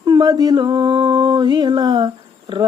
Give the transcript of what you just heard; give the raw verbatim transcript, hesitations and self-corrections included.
మదిలో ఇలా.